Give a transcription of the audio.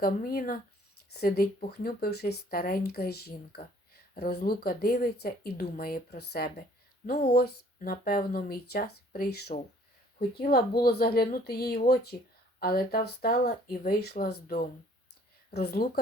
Каміна сидить, похнюпившись, старенька жінка. Розлука дивиться і думає про себе. Ну ось, напевно, мій час прийшов. Хотіла було заглянути їй в очі, але та встала і вийшла з дому. Розлука.